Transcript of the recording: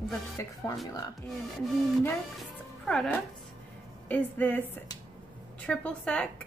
lipstick formula. And the next product is this Triple Sec.